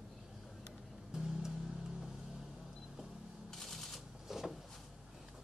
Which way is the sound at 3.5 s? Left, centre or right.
Centre.